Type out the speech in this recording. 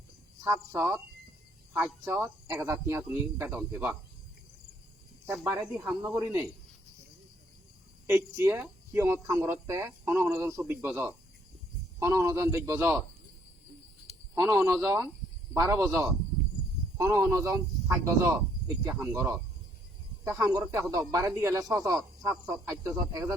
700, 500, 1000 tenga tumi bedon peba. Te baredi ham no gurinei ecche hiyongot ham gorotte hono hono jon 24 bojor, hono hono jon 22 bojor, hono hono jon 12 bojor, hono hono jon 5 bojor ecche ham gorot. Te ham gorotte hodok baredi gele 600, 700, 800, 1000.